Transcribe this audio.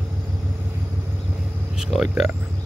Just go like that.